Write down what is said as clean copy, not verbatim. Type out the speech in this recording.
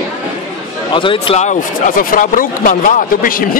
Also jetzt läuft's. Also Frau Bruckmann, was? Du bist im